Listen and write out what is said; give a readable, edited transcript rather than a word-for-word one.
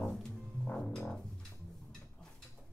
(no speech)